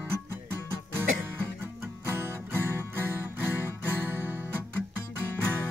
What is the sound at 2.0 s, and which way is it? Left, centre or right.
Music, right.